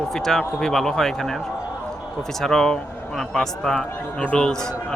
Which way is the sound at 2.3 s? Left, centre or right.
Centre.